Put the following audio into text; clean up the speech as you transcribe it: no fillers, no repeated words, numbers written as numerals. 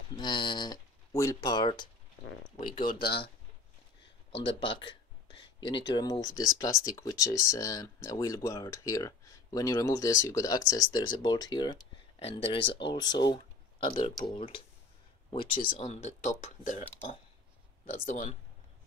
Wheel part, we got on the back. You need to remove this plastic, which is a wheel guard here. When you remove this, you got access. There is a bolt here, and there is also other bolt which is on the top there. Oh, that's the one.